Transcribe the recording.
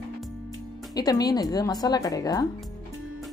ಇತ್ತ ಮೀನಿಗೆ ಮಸಾಲ ಕಡೆಗ.